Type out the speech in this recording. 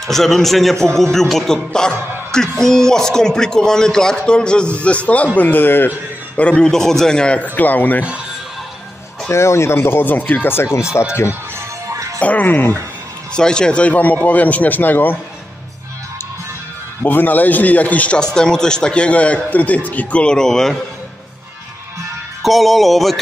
Żebym się nie pogubił, bo to taki kuła skomplikowany traktor, że ze 100 lat będę robił dochodzenia jak klauny. Nie, oni tam dochodzą w kilka sekund statkiem. Słuchajcie, coś wam opowiem śmiesznego. Bo wynaleźli jakiś czas temu coś takiego jak trytytki kolorowe. Kolorowe.